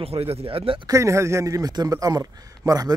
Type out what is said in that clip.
الخريدات اللي عندنا كاين هذه ثاني اللي مهتم بالأمر مرحبا.